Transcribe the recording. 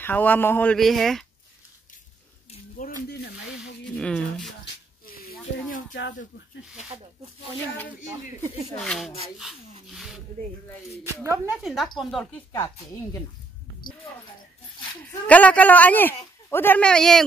हवा माहौल भी है। Kalo, kalo, anyi. उधर में ये।